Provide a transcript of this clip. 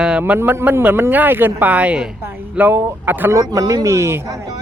มันเหมือนมันง่ายเกินไป แล้วอรรถรสมันไม่มี ใช่